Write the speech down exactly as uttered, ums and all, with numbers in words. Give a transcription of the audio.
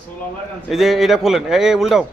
এই যে এটা খোলেন, এই উল্টাও।